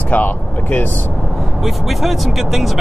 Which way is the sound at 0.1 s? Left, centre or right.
Left.